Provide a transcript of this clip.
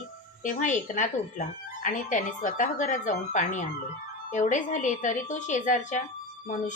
तेव्हा एकनाथ उठला आणि त्याने स्वतः घरात जाऊन पाणी आणले. एवढे झाले तरी तो शेजारच्या मनुष्य.